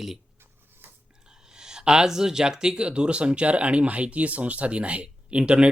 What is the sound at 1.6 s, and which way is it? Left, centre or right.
Speech, centre.